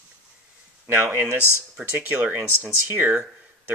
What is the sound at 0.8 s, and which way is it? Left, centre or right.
Speech, right.